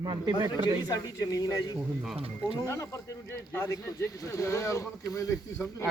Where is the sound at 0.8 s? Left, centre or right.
Left.